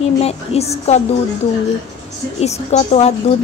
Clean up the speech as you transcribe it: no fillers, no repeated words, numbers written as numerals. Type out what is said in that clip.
मैं इसका दूध दूंगी, इसका तो आज दूध।